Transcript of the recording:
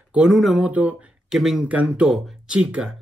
Con una moto que me encantó, chica.